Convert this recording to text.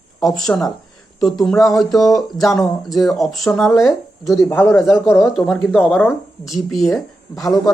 Optional. তো তোমরা হয়তো জানো যে অপশনালে যদি ভালো রেজাল্ট করো, তোমার কিন্তু ওভারঅল জিপিএ ভালো।